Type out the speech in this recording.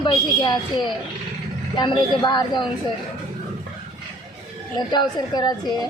पैसे घ्यायचे कॅमेऱ्याच्या बाहेर जाऊन सर, लटाव सर करायचे.